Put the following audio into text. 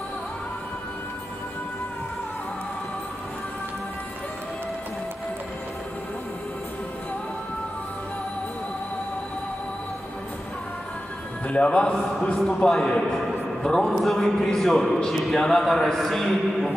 Для вас выступает бронзовый призер чемпионата России.